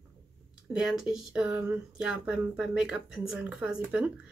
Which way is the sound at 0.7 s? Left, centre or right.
Centre.